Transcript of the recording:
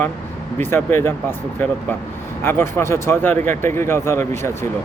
পান, ভিসা পেয়ে যান, পাসপোর্ট ফেরত পান। আগস্ট মাসের 6 তারিখে একটা এগ্রিকালচারের ভিসা ছিল।